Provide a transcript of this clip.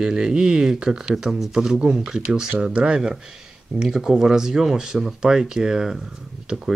И как там по-другому крепился драйвер. Никакого разъема, все на пайке. Такой.